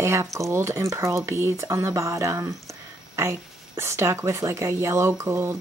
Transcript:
They have gold and pearl beads on the bottom. I stuck with like a yellow gold.